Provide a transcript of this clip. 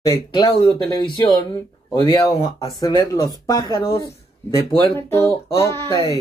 De Claudio Televisión. Hoy día vamos a hacer ver los pájaros de Puerto Octay.